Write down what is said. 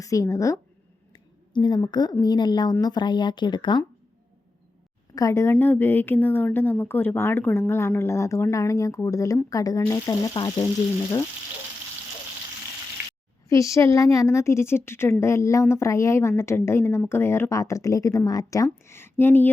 ചെയ്യുന്നത്. ഇനി നമുക്ക് മീനെല്ലാം ഒന്ന് ഫ്രൈ ആക്കി എടുക്കാം. കടുകെണ്ണ ഉപയോഗിക്കുന്നത് കൊണ്ട് നമുക്ക് ഒരുപാട് ഗുണങ്ങളാണുള്ളത്. അതുകൊണ്ടാണ് ഞാൻ കൂടുതലും കടുകെണ്ണയിൽ തന്നെ പാചകം ചെയ്യുന്നത്. ഫിഷെല്ലാം ഞാനൊന്ന് തിരിച്ചിട്ടിട്ടുണ്ട്. എല്ലാം ഒന്ന് ഫ്രൈ ആയി വന്നിട്ടുണ്ട്. ഇനി നമുക്ക് വേറൊരു പാത്രത്തിലേക്ക് ഇത് മാറ്റാം. ഞാൻ ഈ